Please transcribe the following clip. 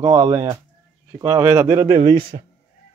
A lenha. Fica uma verdadeira delícia.